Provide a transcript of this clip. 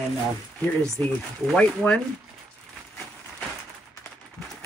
And here is the white one.